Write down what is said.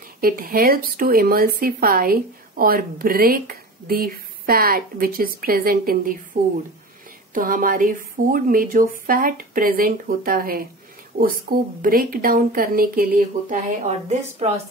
It helps to emulsify और break the fat which is present in the food. तो हमारे food में जो फैट प्रेजेंट होता है उसको ब्रेक डाउन करने के लिए होता है और this process.